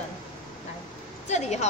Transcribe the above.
来，这里哈。